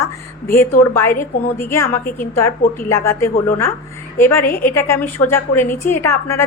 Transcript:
ভেতর বাইরে কোনো দিকে আমাকে কিন্তু আর পটি লাগাতে হলো না। এবারে এটাকে আমি সোজা করে নিচ্ছি। এটা আপনারা